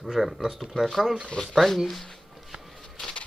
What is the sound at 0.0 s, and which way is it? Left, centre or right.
Speech, centre.